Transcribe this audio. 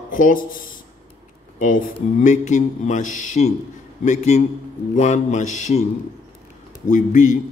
Costs of making one machine will be.